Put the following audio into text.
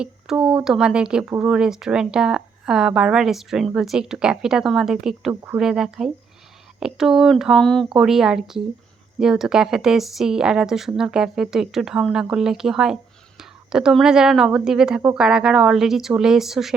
একটু তোমাদেরকে পুরো রেস্টুরেন্টটা, বারবার রেস্টুরেন্ট বলছি, একটু ক্যাফেটা তোমাদেরকে একটু ঘুরে দেখাই, একটু ঢং করি আর কি। যেহেতু ক্যাফেতে এসেছি আর এত সুন্দর ক্যাফে, তো একটু ঢং না করলে কি হয়। তো তোমরা যারা নবদ্বীপে থাকো, কারা কারা অলরেডি চলে এসছো।